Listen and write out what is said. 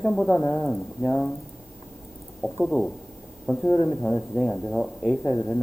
섹션보다는 그냥 없어도 전체 흐름이 전혀 진행이 안 돼서 A side로 했는데.